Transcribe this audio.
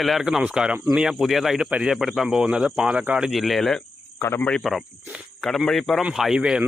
എല്ലാവർക്കും നമസ്കാരം. ഇന്ന് ഞാൻ പുതിയതായിട്ട് പരിചയപ്പെടുത്താൻ പോകുന്നത് പാലക്കാട് ജില്ലയിലെ കടമ്പഴിപ്പുറം ഹൈവേ.